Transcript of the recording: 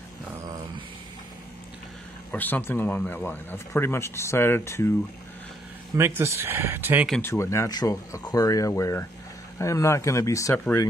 Or something along that line. I've pretty much decided to make this tank into a natural aquaria where I am not going to be separating.